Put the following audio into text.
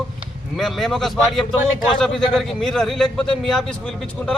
మేము ఒక స్పాట్ చెప్తాము, పోస్ట్ ఆఫీస్ దగ్గరికి మీరు రరి, లేకపోతే మీ ఆఫీస్కి పిలిపించుకుంటారా.